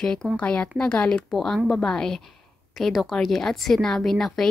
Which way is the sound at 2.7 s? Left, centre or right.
Centre.